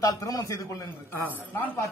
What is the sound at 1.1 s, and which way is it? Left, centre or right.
Speech, left.